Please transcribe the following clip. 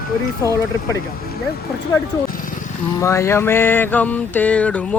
ഒരു solo trip അടിക്കാം. ഞാൻ കുറച്ച് പാട്ട് മയമേഘം തേടുമോ.